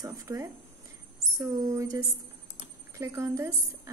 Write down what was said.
Software. So just click on this.